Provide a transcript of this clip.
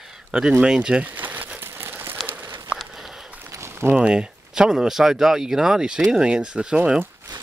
I didn't mean to. Oh yeah. Some of them are so dark you can hardly see them against the soil.